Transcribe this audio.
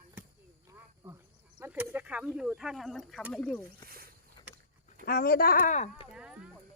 มันถึงจะค้ำอยู่ถ้างั้นมันค้ำไม่อยู่ ไม่ได้